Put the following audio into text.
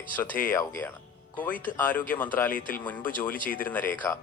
ശ്രദ്ധേയയാവുകയാണ്. Kuwait ആരോഗ്യ മന്ത്രാലയത്തിൽ മുൻപ് ജോലി ചെയ്തിരുന്ന രേഖ.